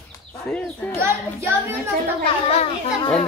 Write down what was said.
Sí, sí. Yo vi unos pajaritos.